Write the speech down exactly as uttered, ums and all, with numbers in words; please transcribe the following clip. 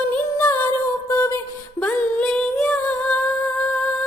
ನಿನ್ನ ರೂಪವೇ ಬಲ್ಲೆಯ.